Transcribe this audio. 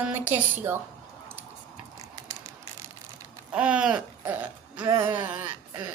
Kesiyor.